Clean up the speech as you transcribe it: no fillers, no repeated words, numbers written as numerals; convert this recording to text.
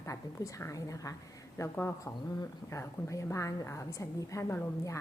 ตัดเป็นผู้ชายนะคะ แล้วก็ของ คุณพยาบาลวิสัญญีแพทย์มารมยา